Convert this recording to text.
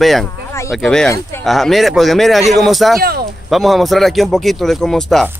Vean, para que vean. Ajá, mire, porque miren aquí cómo está. Vamos a mostrar aquí un poquito de cómo está.